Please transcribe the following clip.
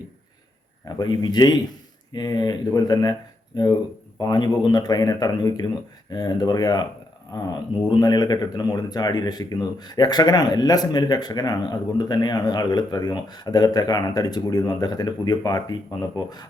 അപ്പോൾ ഈ വിജയ് ഇതുപോലെ തന്നെ പാഞ്ഞു പോകുന്ന ട്രെയിനെ തടഞ്ഞു വയ്ക്കലും, എന്താ പറയുക, 100 നിലയുള്ള കെട്ടിടത്തിന് മുകളിൽ നിന്ന് ചാടി രക്ഷിക്കുന്നതും രക്ഷകനാണ്, എല്ലാ സിനിമയിലും രക്ഷകനാണ്. അതുകൊണ്ട് തന്നെയാണ് ആളുകൾ ഇത്രയധികം അദ്ദേഹത്തെ കാണാൻ തടിച്ചു കൂടിയതും. അദ്ദേഹത്തിന്റെ പുതിയ പാർട്ടി വന്നപ്പോൾ